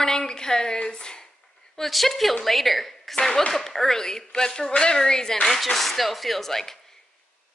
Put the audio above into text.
Morning because, well, it should feel later because I woke up early, but for whatever reason, it just still feels like